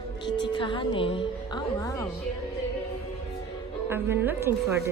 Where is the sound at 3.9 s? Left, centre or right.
Centre.